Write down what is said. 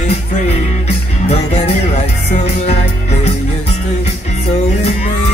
Free. Nobody writes them like they used to, so we may.